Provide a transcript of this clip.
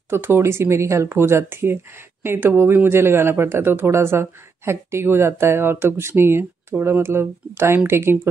तो थोड़ी सी मेरी हेल्प हो जाती है, नहीं तो वो भी मुझे लगाना पड़ता है, तो थोड़ा सा हेक्टिक हो जाता है और तो कुछ नहीं है, थोड़ा मतलब टाइम टेकिंग।